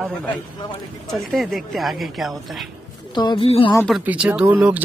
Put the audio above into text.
अरे भाई चलते हैं, देखते हैं आगे क्या होता है। तो अभी वहाँ पर पीछे दो लोग।